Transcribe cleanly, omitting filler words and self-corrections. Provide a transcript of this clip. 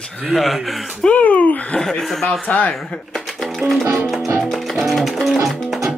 Jeez. Woo! It's about time.